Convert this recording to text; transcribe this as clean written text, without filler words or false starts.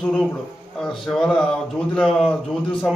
స్వరూపుడు. శివాల జ్యోతి.